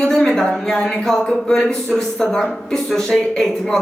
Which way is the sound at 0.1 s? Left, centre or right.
Centre.